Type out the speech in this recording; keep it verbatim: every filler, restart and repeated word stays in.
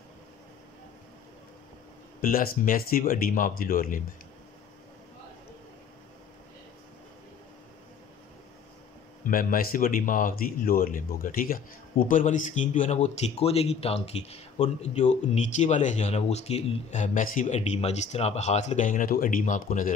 Plus massive edema of the lower limb, massive edema of the lower limb हो गया, ठीक है। ऊपर वाली स्किन जो है ना वो थिक हो जाएगी टांग की, और जो नीचे वाले जो है ना वो उसकी मैसिव एडीमा, जिस तरह आप हाथ लगाएंगे ना तो एडीमा आपको नजर।